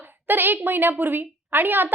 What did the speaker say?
तर एक महिन्यापूर्वी आणि आता.